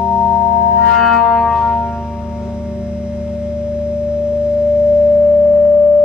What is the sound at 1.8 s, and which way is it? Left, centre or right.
Music, right.